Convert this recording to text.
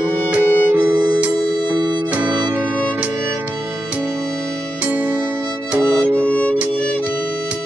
Akang TV.